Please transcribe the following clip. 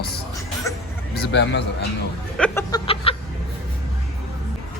Bizi beğenmezler, emin olun.